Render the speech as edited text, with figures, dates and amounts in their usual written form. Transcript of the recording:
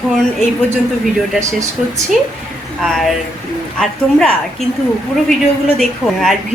এখন এই পর্যন্ত ভিডিওটা শেষ করছি। আর আর তোমরা কিন্তু পুরো ভিডিওগুলো দেখো। আর।